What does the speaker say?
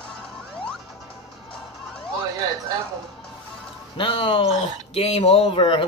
Oh yeah, it's Apple. No! Game over.